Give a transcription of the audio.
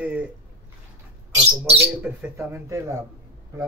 Acomode perfectamente la planta.